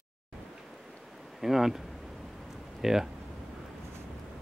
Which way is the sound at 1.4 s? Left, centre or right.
Centre.